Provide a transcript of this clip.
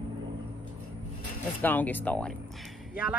Let's go and get started. Y'all,